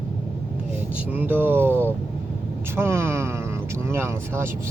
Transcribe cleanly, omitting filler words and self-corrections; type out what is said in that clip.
예, 진도 총 중량 44.